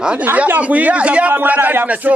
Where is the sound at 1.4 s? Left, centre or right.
Right.